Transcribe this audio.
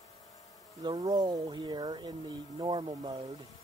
the roll here in the normal mode.